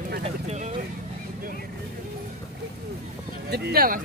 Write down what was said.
Jeda, Mas.